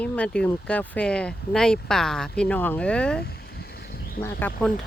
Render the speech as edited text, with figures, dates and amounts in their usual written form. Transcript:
มาดื่มกาแฟในป่าพี่น้องเอ้ย มากับคน